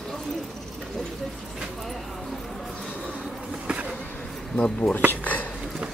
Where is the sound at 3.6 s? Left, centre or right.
Right.